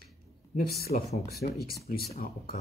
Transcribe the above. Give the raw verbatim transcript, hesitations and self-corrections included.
نفس la fonction x plus un au.